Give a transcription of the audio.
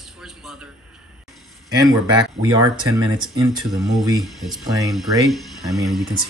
For his mother. And we're back. We are 10 minutes into the movie. It's playing great. I mean, you can see.